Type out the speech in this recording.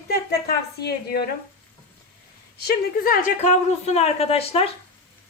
Şiddetle tavsiye ediyorum. Şimdi güzelce kavrulsun arkadaşlar.